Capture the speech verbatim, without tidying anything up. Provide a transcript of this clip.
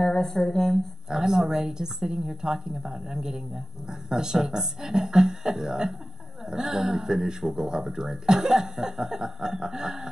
Nervous for the games? I'm already just sitting here talking about it. I'm getting the, the shakes. Yeah. When we finish, we'll go have a drink.